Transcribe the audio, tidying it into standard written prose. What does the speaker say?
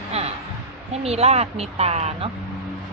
ให้มีรากมีตาเนาะ